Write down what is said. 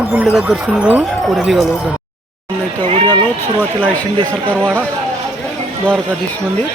पुंडलिकाचं दर्शन घेऊन वरी निघालो. इथं वरी आलो. सुरुवातीला आहे शिंदे सरकार वाडा, द्वारकाधीश मंदिर.